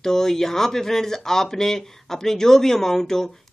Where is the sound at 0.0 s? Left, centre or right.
Centre.